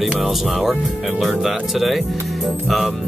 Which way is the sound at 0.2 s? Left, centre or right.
Centre.